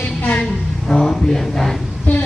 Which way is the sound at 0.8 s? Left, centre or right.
Centre.